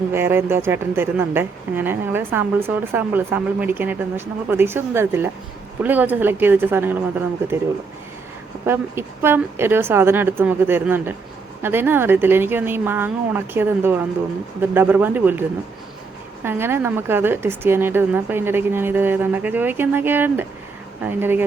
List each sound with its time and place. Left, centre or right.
0.1 s a woman's voice: centre
8.6 s a woman's voice: centre